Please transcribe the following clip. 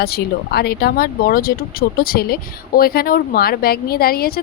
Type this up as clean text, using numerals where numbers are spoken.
ছিল। আর এটা আমার বড় জেঠুর ছোট ছেলে, ও এখানে ওর মার ব্যাগ নিয়ে দাঁড়িয়েছে।